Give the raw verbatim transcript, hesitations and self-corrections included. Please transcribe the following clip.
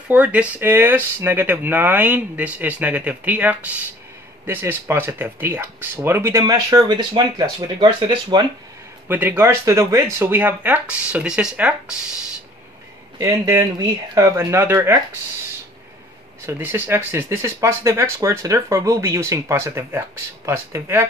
For this is negative nine, this is negative three x, this is positive three x. So what will be the measure with this one, class? With regards to this one, with regards to the width, so we have x, so this is x, and then we have another x. So this is x, since this is positive x squared, so therefore we'll be using positive x. Positive x.